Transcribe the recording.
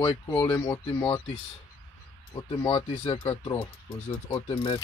I call them Outomaties katrol, because it's automatic.